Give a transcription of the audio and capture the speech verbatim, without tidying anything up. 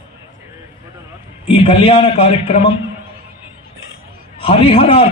ఈ కళ్యాణ కార్యక్రమం హరిహర.